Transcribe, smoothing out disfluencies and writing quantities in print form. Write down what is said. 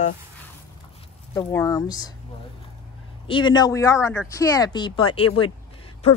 The worms. Right. Even though we are under canopy, but it would